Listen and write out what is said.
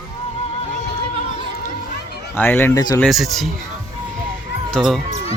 আইল্যান্ডে চলে এসেছি। তো।